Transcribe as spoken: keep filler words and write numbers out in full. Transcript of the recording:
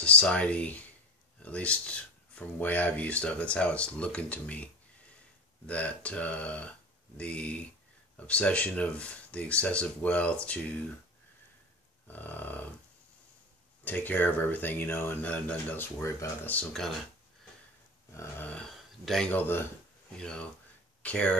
Society, at least from the way I view stuff, that's how it's looking to me. That uh, the obsession of the excessive wealth to uh, take care of everything, you know, and nothing else to worry about. That's some kind of uh, dangle the, you know, carrot.